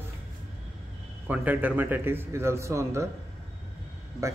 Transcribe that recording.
Contact dermatitis is also on the back.